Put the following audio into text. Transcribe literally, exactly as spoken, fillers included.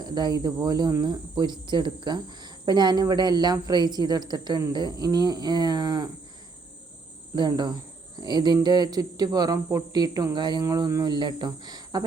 ഇതാ ഇതുപോലെ ഒന്ന് പൊരിച്ചെടുക്കുക. അപ്പോൾ ഞാനിവിടെ എല്ലാം ഫ്രൈ ചെയ്തെടുത്തിട്ടുണ്ട്. ഇനി ഇതുണ്ടോ, ഇതിന്റെ ചുറ്റുപുറം പൊട്ടിയിട്ടും കാര്യങ്ങളൊന്നും ഇല്ല കേട്ടോ. അപ്പോൾ.